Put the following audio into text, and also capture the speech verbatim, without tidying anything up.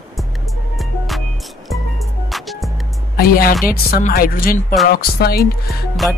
I added some hydrogen peroxide, but